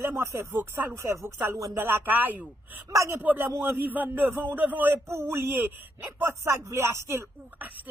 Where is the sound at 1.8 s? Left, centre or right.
Right.